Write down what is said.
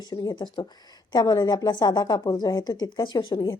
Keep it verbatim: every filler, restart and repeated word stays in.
शोषून घेत असतो. त्या मानाने आपला साधा कापूर जो आहे तो तितका शोषून घेत.